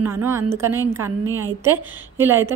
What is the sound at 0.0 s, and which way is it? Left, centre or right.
Speech, centre.